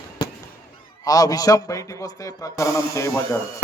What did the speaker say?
ఆ విషయం బయటికి వస్తే ప్రకరణం చేయబడ్డాడు.